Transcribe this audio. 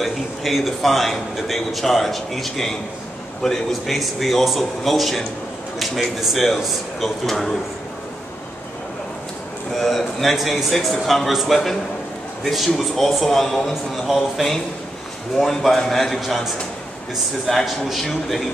That he paid the fine that they would charge each game, but it was basically also promotion, which made the sales go through the roof. The 1986, the Converse Weapon. This shoe was also on loan from the Hall of Fame, worn by Magic Johnson. This is his actual shoe that he